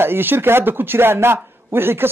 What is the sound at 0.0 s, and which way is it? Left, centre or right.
A man's voice, right.